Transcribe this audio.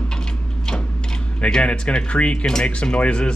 And again, it's gonna creak and make some noises.